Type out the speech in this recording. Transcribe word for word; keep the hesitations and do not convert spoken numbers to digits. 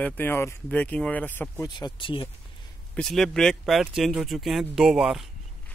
जाते हैं और ब्रेकिंग वगैरह सब कुछ अच्छी है। पिछले brake pad change हो चुके हैं दो बार।